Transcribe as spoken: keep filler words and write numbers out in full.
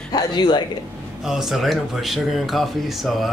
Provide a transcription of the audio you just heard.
How'd you like it? Oh, so they don't put sugar in coffee, so.